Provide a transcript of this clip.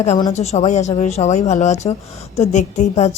কেমন আছো সবাই? আশা করি সবাই ভালো আছো। তো দেখতেই পাচ্ছ।